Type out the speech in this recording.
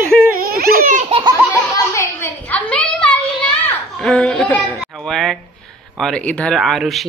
अब मेरी बारी ना। हुआ है। और इधर आरुषि।